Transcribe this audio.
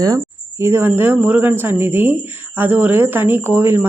இது வந்து முருகன் சந்நிதி. அது ஒரு தனி கோவில்.